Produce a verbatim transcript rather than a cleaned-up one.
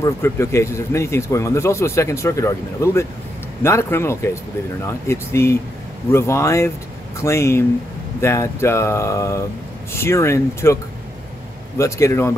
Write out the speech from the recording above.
Of crypto cases. There's many things going on. There's also a Second Circuit argument, a little bit, not a criminal case, believe it or not. It's the revived claim that uh, Sheeran took Let's Get It On.